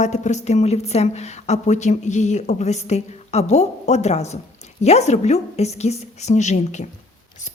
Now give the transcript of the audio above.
Простим олівцем, а потім її обвести, або одразу. Я зроблю ескіз сніжинки.